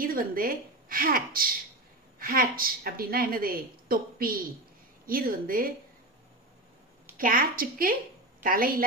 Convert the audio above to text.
இது வந்து had. Had அப்படின்னா என்னது? தொப்பி. இது வந்து கேட்டுக்கு தலையில.